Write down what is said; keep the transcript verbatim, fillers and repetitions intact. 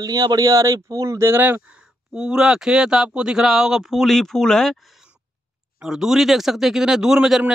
फलियाँ बढ़िया आ रही, फूल देख रहे हैं, पूरा खेत आपको दिख रहा होगा, फूल ही फूल है। और दूरी देख सकते हैं कितने दूर में जर्मिनेशन।